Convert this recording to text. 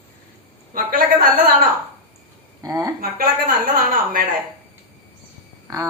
മക്കളൊക്കെ നല്ലതാണോ? ഏ? മക്കളൊക്കെ നല്ലതാണോ അമ്മയുടെ? ആ.